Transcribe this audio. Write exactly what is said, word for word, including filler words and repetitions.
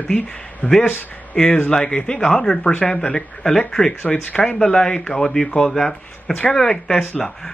This is like, I think, one hundred percent elect- electric. So it's kind of like, uh, what do you call that? It's kind of like Tesla.